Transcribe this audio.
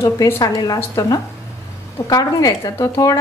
जो फेस आलेला असतो ना तो काढून घ्यायचा, तो थोडा.